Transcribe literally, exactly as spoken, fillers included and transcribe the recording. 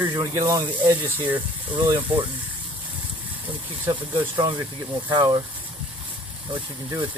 You want to get along the edges here are really important. When it kicks up and goes stronger if you get more power. And what you can do with